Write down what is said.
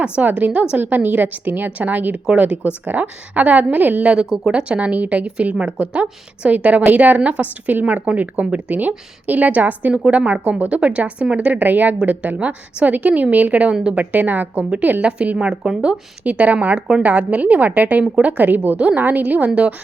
So ಅದರಿಂದ ಒಂದು ಸ್ವಲ್ಪ ನೀರು ಹಚ್ತೀನಿ, ಅದು ಚೆನ್ನಾಗಿ ಇಟ್ಕೊಳ್ಳೋದಕ್ಕೋಸ್ಕರ. ಅದಾದಮೇಲೆ ಎಲ್ಲದಕ್ಕೂ ಕೂಡ ಚೆನ್ನಾಗಿ ನೀಟಾಗಿ ಫಿಲ್ ಮಾಡ್ಕೊತಾ, ಸೊ ಈ ಥರ ಐದಾರನ್ನ ಫಸ್ಟ್ ಫಿಲ್ ಮಾಡ್ಕೊಂಡು ಇಟ್ಕೊಂಡ್ಬಿಡ್ತೀನಿ. ಇಲ್ಲ ಜಾಸ್ತಿನೂ ಕೂಡ ಮಾಡ್ಕೊಬೋದು, ಬಟ್ ಜಾಸ್ತಿ ಮಾಡಿದ್ರೆ ಡ್ರೈ ಆಗಿಬಿಡುತ್ತಲ್ವ. ಸೊ ಅದಕ್ಕೆ ನೀವು ಮೇಲ್ಗಡೆ ಒಂದು ಬಟ್ಟೆನ ಹಾಕ್ಕೊಂಡ್ಬಿಟ್ಟು ಎಲ್ಲ ಫಿಲ್ ಮಾಡಿಕೊಂಡು ಈ ಥರ ಮಾಡ್ಕೊಂಡಾದಮೇಲೆ ನೀವು at A time ಕೂಡ ಕರಿಬೋದು. ನಾನಿಲ್ಲಿ ಒಂದು